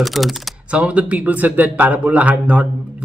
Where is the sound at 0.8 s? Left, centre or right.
Right.